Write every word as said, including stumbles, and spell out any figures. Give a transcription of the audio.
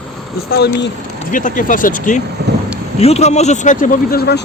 Zostały mi dwie takie flaszeczki. Jutro może, słuchajcie, bo widzę, że wam się